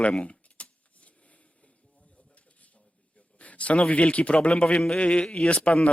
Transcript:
Stanowi wielki problem, bowiem jest pan na